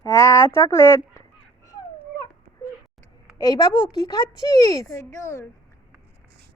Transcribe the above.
হ্যাঁ, চকলেট। এই বাবু, কি খাচ্ছিস? খেজুর।